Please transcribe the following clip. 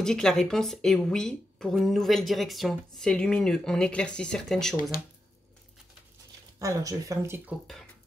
On dit que la réponse est oui pour une nouvelle direction. C'est lumineux, on éclaircit certaines choses. Alors, je vais faire une petite coupe.